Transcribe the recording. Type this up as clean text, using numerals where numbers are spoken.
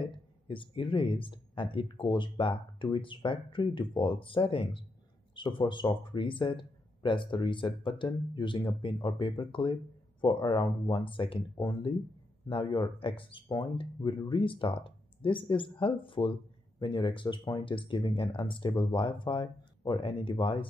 Is erased and it goes back to its factory default settings. So for soft reset, press the reset button using a pin or paper clip for around 1 second only. Now your access point will restart. This is helpful when your access point is giving an unstable Wi-Fi or any device.